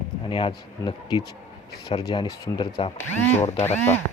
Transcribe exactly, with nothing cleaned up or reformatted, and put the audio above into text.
आणि आज नक्कीच सर्जा आणि सुंदरचा जोरदार असा.